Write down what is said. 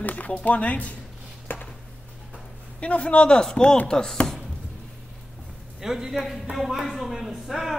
De componente. E no final das contas, eu diria que deu mais ou menos certo.